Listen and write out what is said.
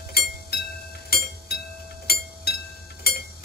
(no speech)